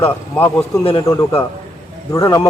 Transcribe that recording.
మాకు వస్తుంది అనేటువంటి ఒక దృఢ నమ్మకం.